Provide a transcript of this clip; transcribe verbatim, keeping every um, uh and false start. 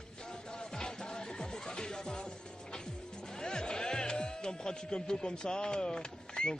On pratique un peu comme ça. Euh, donc.